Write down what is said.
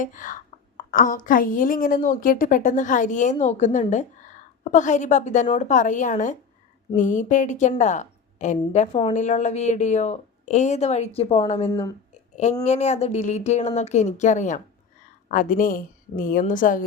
ആ കയ്യിലിങ്ങനെ നോക്കിയിട്ട് പെട്ടെന്ന് ഹരിയെ നോക്കുന്നുണ്ട്. അപ്പോൾ ഹരി ബബിതനോട് പറയാണ്, നീ പേടിക്കണ്ട, എന്റെ ഫോണിലുള്ള വീഡിയോ ഏത് വഴിക്ക് പോകണമെന്നും എങ്ങനെ അത് ഡിലീറ്റ് ചെയ്യണമെന്നൊക്കെ എനിക്കറിയാം. അതിനെ നീയൊന്ന്.